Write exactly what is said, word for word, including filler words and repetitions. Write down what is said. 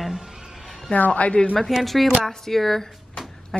Now, I did my pantry last year. I